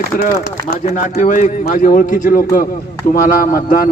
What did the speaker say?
मित्र, माझे नातेवाईक, माझे ओळखीचे लोक तुम्हाला मतदान.